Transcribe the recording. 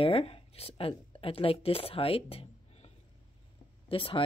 At like this height.